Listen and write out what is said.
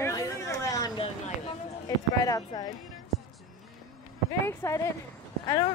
It's bright outside. Very excited. I don't